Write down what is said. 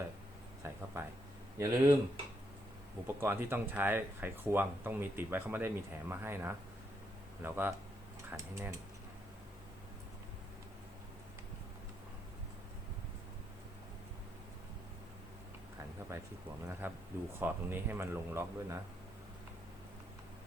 ใส่เข้าไป อย่าลืม อุปกรณ์ที่ต้องใช้ไขควงต้องมีติดไว้เขาไม่ได้มีแถมมาให้นะ เราก็ขันให้แน่น ขันเข้าไปที่หัวมันนะครับ ดูขอบตรงนี้ให้มันลงล็อกด้วยนะ